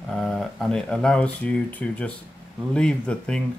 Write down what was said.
And it allows you to just leave the thing.